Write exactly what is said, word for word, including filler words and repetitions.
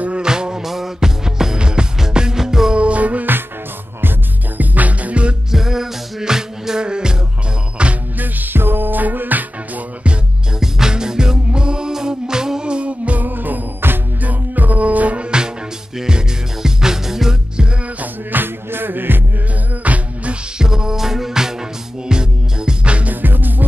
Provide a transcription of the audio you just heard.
All my you know it. Uh-huh. When you're dancing, yeah, Uh-huh. you're showing. What? When you move, move, move, Come on. You know it. Dance. When you're dancing, yeah, you're showing. Wanna move. When you move.